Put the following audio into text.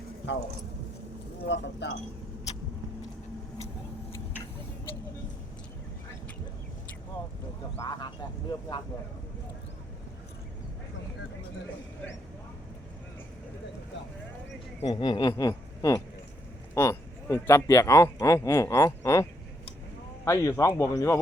ข้าว หรือว่าข้าวเจ้า โอ้ เกือบฝาหักแล้ว เลือบงับเลย จับเปียก เอา เอา เอา ให้อีกสองบวกกันอยู่ว่า